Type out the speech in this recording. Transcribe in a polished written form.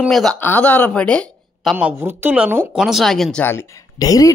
మీద ఆధారపడే తమ వృత్తులను కొనసాగించాలి. డైరీ.